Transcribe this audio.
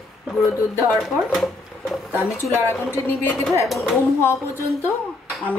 গুঁড়ো দুধ দেওয়ার পর তা আমি চুলার আগুনটি নিভিয়ে দিব এবং উম হওয়া পর্যন্ত আমি।